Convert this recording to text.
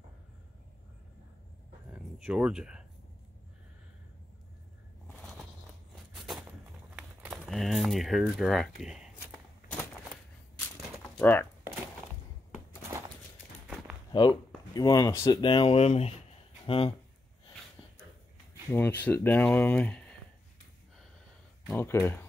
And Georgia. And you heard Rocky. Rock. Oh, you want to sit down with me? Huh? You want to sit down with me? Okay.